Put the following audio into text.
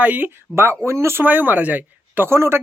বা অন্য সময়ও মারা যায়, তখন ওটা।